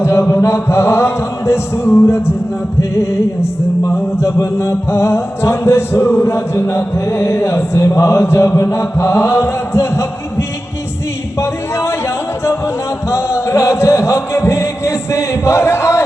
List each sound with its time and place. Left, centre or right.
0.0 s chant: left
0.4 s music: left
4.2 s music: left
11.3 s speech: left